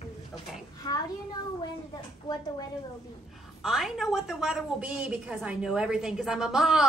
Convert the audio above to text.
Okay. How do you know what the weather will be? I know what the weather will be because I know everything because I'm a mom.